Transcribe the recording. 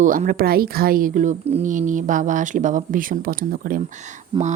আমরা প্রায়ই খাই এগুলো নিয়ে নিয়ে। বাবা আসলে বাবা ভীষণ পছন্দ করে, মা।